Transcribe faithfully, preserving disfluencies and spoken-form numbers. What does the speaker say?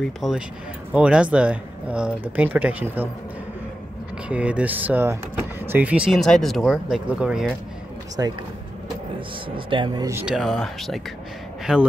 Repolish. Oh, it has the uh, the paint protection film. Okay, this. Uh, so if you see inside this door, like look over here, it's like this is damaged. Uh, it's like hella.